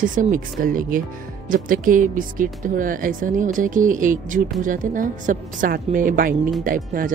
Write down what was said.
से मिक्स कर लेंगे जब तक कि बिस्किट थोड़ा ऐसा नहीं हो जाए कि एकजुट हो जाते ना, सब साथ में बाइंडिंग टाइप में आ जाते।